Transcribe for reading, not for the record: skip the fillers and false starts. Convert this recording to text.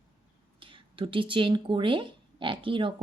দুটি চেইন করে একই রকম।